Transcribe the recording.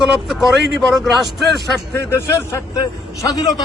তো করেইনি, বরং রাষ্ট্রের স্বার্থে, দেশের স্বার্থে, স্বাধীনতা।